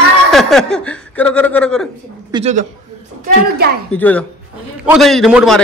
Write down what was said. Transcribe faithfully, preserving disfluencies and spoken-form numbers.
करो करो करो करो, पीछे जाओ, चलो जाए। पीछे जाओ। ओ नहीं, रिमोट मारे।